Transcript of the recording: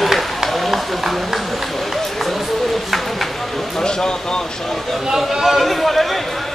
Aşağı, daha aşağı.